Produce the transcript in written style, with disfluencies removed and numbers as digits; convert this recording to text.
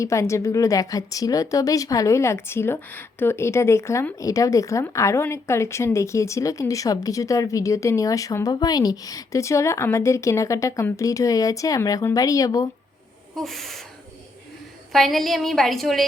পাঞ্জাবিগুলো দেখাচ্ছিল, তো বেশ ভালোই লাগছিল। তো এটা দেখলাম, এটাও দেখলাম, আরও অনেক কালেকশন দেখিয়েছিল, কিন্তু সব কিছু তো আর ভিডিওতে নেওয়া সম্ভব হয়নি। তো চলো, আমাদের কেনাকাটা কমপ্লিট হয়ে গেছে, আমরা এখন বাড়ি যাব। উফ, ফাইনালি আমি বাড়ি চলে।